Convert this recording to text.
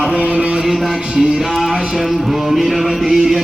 లోహితక్షీరాశం భూమిరవతీర్య.